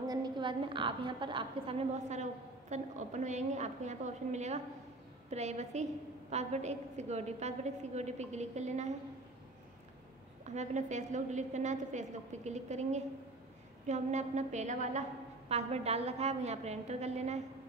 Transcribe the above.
करने के बाद में आप यहाँ पर आपके सामने बहुत सारे ऑप्शन ओपन हो जाएंगे। आपको यहाँ पर ऑप्शन मिलेगा प्राइवेसी, पासवर्ड एक सिक्योरिटी, पासवर्ड एक सिक्योरिटी पे क्लिक कर लेना है। हमें अपना face lock delete करना है तो फेस लॉक पे क्लिक करेंगे। जो हमने अपना पहला वाला पासवर्ड डाल रखा है वो यहाँ पर एंटर कर लेना है।